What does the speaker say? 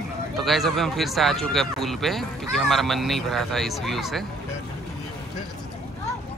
तो गाइस अभी हम फिर से आ चुके हैं पुल पे, क्योंकि हमारा मन नहीं भरा था इस व्यू से।